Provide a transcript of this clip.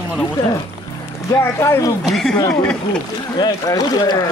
Yeah, I can't even breathe, man. Yeah,